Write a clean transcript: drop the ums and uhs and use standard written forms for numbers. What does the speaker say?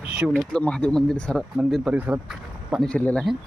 शिवनेतलं महादेव मंदिर परिसरात पाणी शिरलेलं आहे.